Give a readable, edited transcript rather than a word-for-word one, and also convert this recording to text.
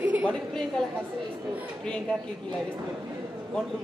भनेको प्रियङ्कालाई खासै यस्तो प्रियङ्का केकीलाई यस्तो।